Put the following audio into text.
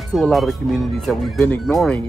To a lot of the communities that we've been ignoring.